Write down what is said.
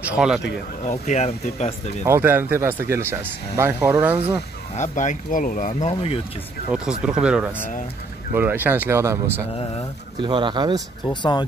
Shu holatiga. 6,5 tepasida beradi. 6,5 tepasida kelishasiz. Bank boraveramizmi? Ha, bank olaveradi, nomiga o'tkazib. O'tkazib turib qilib beraverasiz. Ha. Bo'laveradi, ishonchli odam bo'lsa. Ha. Telefon raqamingiz? 90.